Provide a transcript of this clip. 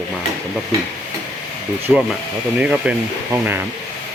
มาสำหรับดูดซ่วมอ่ะแล้วตรงนี้ก็เป็นห้องน้ำ